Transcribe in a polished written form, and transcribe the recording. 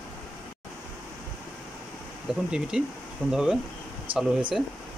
দেখুন টিভিটি সুন্দরভাবে চালু হয়েছে।